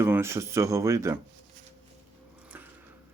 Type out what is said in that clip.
Дивимося, що з цього вийде.